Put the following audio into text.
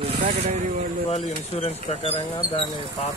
Visakha dairy వాళ్ళు insurance ప్రకారంగా దాని పాత.